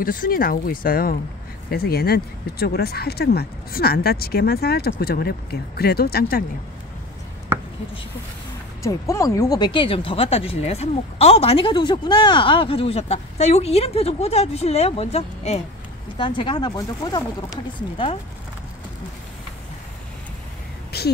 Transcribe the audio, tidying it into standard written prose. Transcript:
여기도 순이 나오고 있어요. 그래서 얘는 이쪽으로 살짝만 순 안 다치게만 살짝 고정을 해볼게요. 그래도 짱짱해요. 이렇게 해주시고, 저희 꽃멍 요거 몇 개 좀 더 갖다 주실래요? 삽목. 아, 많이 가져오셨구나. 아, 가져오셨다. 자, 여기 이름표 좀 꽂아 주실래요? 먼저? 예. 네. 일단 제가 하나 먼저 꽂아 보도록 하겠습니다.